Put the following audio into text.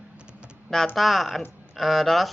Data dollar.